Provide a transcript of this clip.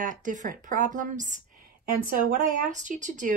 At different problems. And so what I asked you to do